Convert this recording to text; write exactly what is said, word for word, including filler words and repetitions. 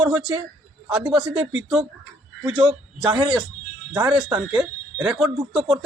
হচ্ছে আদিবাসীদের পৃথক পূজক জাহের জাহের স্থানকে রেকর্ডভুক্ত করতে।